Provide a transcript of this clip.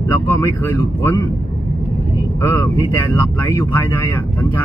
เราก็ไม่เคยหลุดพ้น มีแต่หลับไหลอยู่ภายในอ่ะสัญชา